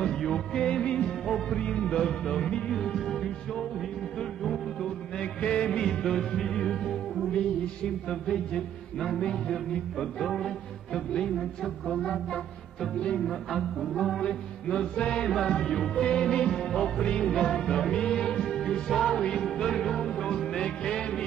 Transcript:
Ju kemi, o prindër të mirë, ju shohim të lumtur, ne kemi dëshirë. Kur ishim të vegjël, na merrnit për dore, të blejmë çokollata, të blejmë akullore. Në zemër ju kemi, o prindër të mirë, ju shohim të lumtur, ne kemi.